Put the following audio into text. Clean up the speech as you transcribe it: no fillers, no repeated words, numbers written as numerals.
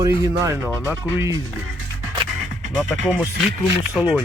Оригінального на круїзі. На такому світлому салоні.